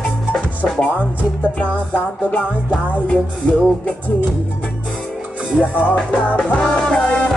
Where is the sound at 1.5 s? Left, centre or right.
Left.